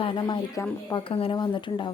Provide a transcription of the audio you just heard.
കാരണമായിരിക്കാം ഉപ്പാക്ക് അങ്ങനെ വന്നിട്ടുണ്ടാവും.